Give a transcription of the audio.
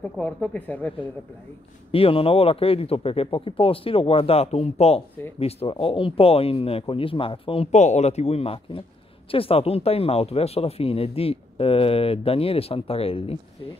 Corto che serve per il replay. Io non avevo l'accredito perché pochi posti, l'ho guardato un po', visto un po' con gli smartphone, un po' ho la TV in macchina. C'è stato un time out verso la fine di Daniele Santarelli.